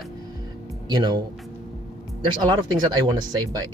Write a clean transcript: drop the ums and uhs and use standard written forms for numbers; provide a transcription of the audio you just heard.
You know, there's a lot of things that I want to say, but